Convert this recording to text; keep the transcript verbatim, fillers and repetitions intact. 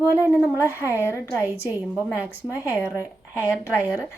അതുപോലെ തന്നെ നമ്മൾ ഹെയർ ഡ്രൈ ചെയ്യുമ്പോൾ maximum hair hair dryer.